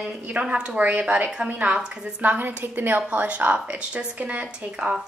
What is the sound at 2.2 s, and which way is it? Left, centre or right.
A woman's voice, right.